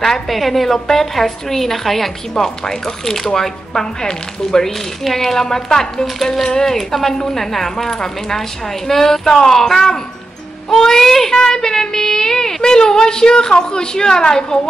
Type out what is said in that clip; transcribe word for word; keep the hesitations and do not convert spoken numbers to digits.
ได้เป็น Penelope Pastry นะคะ อย่างที่บอกไปก็คือตัวปังแผ่นบลูเบอรี่ยังไงเรามาตัดดูกันเลย แต่มันดูหนาๆมากอะไม่น่าใช่หนึ่งสองสาม อุ้ยได้เป็นอันนี้ ไม่รู้ว่าชื่อเขาคือชื่ออะไรเพราะ